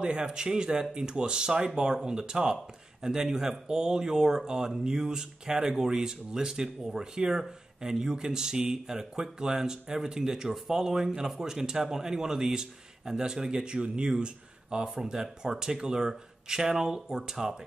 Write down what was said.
They have changed that into a sidebar on the top, and then you have all your news categories listed over here, and you can see at a quick glance everything that you're following. And of course, you can tap on any one of these, and that's going to get you news from that particular channel or topic.